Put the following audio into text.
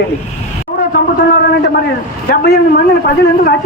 ఎవరో చంపుతున్నారు అంటే మరి 78 మందిని ప్రజలు ఎందుకు?